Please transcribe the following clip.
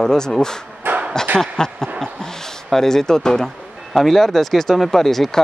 Sabroso, uf. Parece Totoro. A mí la verdad es que esto me parece